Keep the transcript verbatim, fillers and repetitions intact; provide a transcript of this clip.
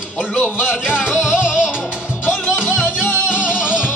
Por los vallados, por los vallados.